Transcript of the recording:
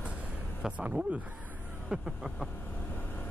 Das war ein Hubbel.